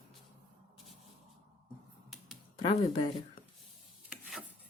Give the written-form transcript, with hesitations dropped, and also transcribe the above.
Правий берег.